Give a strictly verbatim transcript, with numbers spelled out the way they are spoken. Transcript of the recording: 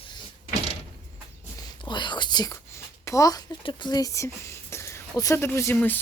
Ой, як ці пахне в теплиці. Оце, друзі, ми.